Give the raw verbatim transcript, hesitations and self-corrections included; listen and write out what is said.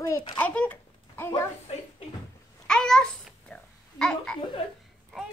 Wait, I think I lost. I lost. I, You, you, I